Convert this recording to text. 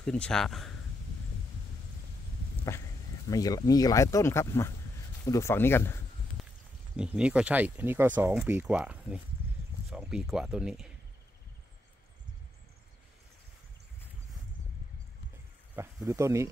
ขึ้นช้า ไป มีอีกหลายต้นครับมาดูฝั่งนี้กัน นี่ก็ใช่นี่ก็2 ปีกว่านี่2 ปีกว่าต้นนี้ ไปดูต้นนี้